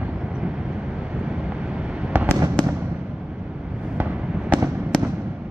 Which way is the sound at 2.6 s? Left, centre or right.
Left.